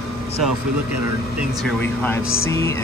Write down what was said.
So if we look at our things here, we have C.